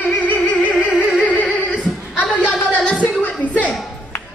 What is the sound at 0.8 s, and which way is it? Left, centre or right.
Music, right.